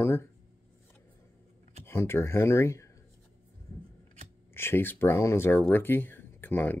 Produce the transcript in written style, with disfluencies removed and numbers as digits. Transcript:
Corner. Hunter Henry. Chase Brown is our rookie. Come on,